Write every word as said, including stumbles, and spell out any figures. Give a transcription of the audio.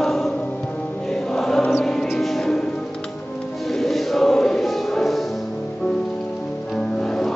If I'd only be true to this glorious quest.